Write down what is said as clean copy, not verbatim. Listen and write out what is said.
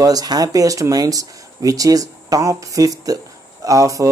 Because Happiest Minds, which is top 5th of